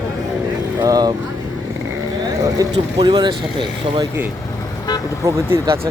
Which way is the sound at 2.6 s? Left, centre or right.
Right.